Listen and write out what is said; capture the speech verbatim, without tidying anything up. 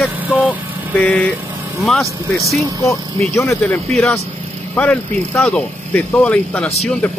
Proyecto de más de cinco millones de lempiras para el pintado de toda la instalación de